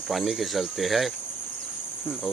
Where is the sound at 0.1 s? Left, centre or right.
Centre.